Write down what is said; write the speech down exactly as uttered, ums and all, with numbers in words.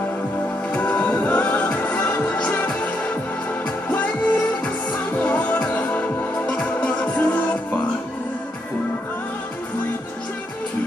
Five, four, three, two.